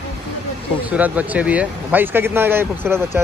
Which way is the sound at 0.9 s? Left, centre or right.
Centre.